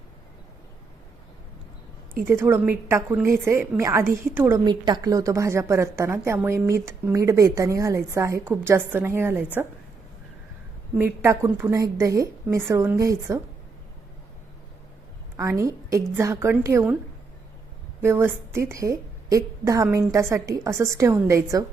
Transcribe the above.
इथे थोडं मीठ टाकून घ्यायचं आहे. मी आधीही थोडं मीठ टाकलं होतं भाज्या परतताना, त्यामुळे मीठ बेताने घालायचं आहे, खूप जास्त नाही घालायचं. मीठ टाकून पुन्हा एकदा हे मिसळून घ्यायचं आणि एक झाकण ठेवून व्यवस्थित हे एक 10 मिनिटासाठी असंच ठेवून द्यायचं.